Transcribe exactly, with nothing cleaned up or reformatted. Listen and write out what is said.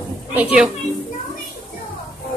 Thank you.